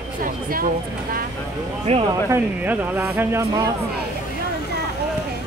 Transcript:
没有啊，看你要怎么拉，看人家猫。要人家 OK。